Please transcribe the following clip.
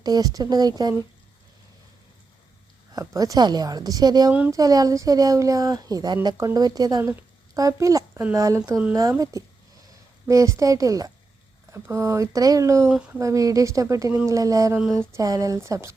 Taste ഉണ്ട് കഴിക്കാൻ. അപ്പോൾ ചില ആളത് ശരിയാവും, ചില ആളത് ശരിയാവില്ല. ഇതെന്നെ കൊണ്ട് പറ്റിയതാണ്, കുഴപ്പമില്ല, എന്നാലും തിന്നാൻ പറ്റി, വേസ്റ്റായിട്ടില്ല. അപ്പോൾ ഇത്രയേ ഉള്ളൂ. അപ്പോൾ വീഡിയോ ഇഷ്ടപ്പെട്ടിട്ടുണ്ടെങ്കിൽ എല്ലാവരും ഒന്ന് ചാനൽ സബ്സ്ക്രൈബ്.